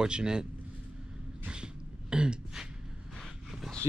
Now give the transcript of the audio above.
Fortunate.